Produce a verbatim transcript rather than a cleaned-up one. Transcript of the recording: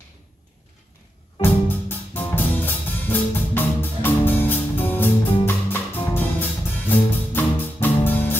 (no speech)